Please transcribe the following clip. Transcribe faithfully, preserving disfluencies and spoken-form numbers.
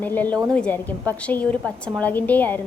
ഇല്ലല്ലോ എന്ന് വിചാരിക്കും. പക്ഷേ ഈ ഒരു പച്ചമുളകിന്റെ ആയിരുന്നു.